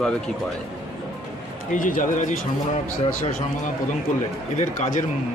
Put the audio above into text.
কীভাবে কী করা যায়। এই যে যাদের আজ সম্মাননা, সেরা সেরা সম্মাননা প্রদান করলেন, এদের কাজের।